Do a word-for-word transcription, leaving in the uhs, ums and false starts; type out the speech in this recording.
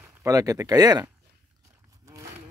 Para que te cayeran.